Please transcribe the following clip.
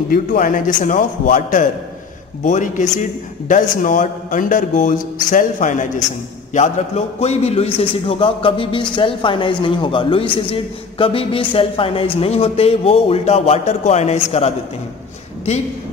Due to ionization of water. Boric acid does not undergoes self ionization. याद रख लो, कोई भी लुईस एसिड होगा कभी भी सेल्फ आयनाइज नहीं होगा। लुईस एसिड कभी भी सेल्फ आयनाइज नहीं होते, वो उल्टा वाटर को आयनाइज करा देते हैं, ठीक।